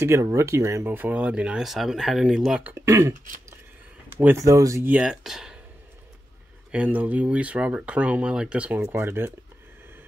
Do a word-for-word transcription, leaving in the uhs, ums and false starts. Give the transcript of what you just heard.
To get a rookie rainbow foil, that'd be nice. I haven't had any luck with those yet. And the Luis Robert Chrome, I like this one quite a bit.